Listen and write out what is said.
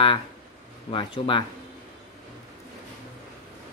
3 và số 3.